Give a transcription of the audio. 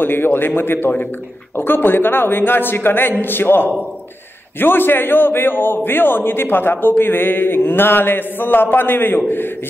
Liꞈ ve awˬ leh meuˇ teˇ tawn, Awˬ hkuiˉ puiˍ liꞈ ka naˉ ve 50 ka naˉ 24. Yoˇsehꞈ yawˇ ve awˬ viˉ awˬ nyi teˇ hpaˍ htaꞈ k'oˆ piˇ ve, Ngaˬ lehˬ suh la paˇ neˇ ve yoˬ.